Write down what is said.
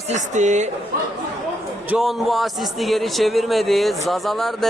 Asisti. John bu asisti geri çevirmedi. Zazalar da.